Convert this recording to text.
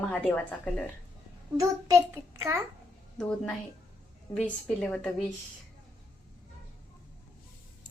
महादेवाचा colour. दूध पेतात का? दूध नाही, विष पिले होतं, विष.